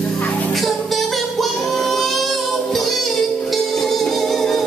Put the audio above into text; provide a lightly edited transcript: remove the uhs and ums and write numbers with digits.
Could very well be.